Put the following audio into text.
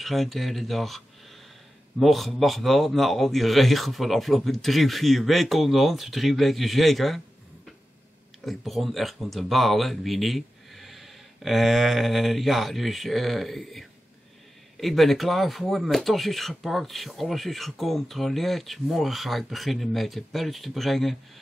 Schijnt de hele dag. Mag wel, na al die regen van de afgelopen 3, 4 weken onderhand. 3 weken zeker. Ik begon echt van te balen, Winnie. Ja, dus ik ben er klaar voor. Mijn tas is gepakt, alles is gecontroleerd. Morgen ga ik beginnen met de pallets te brengen.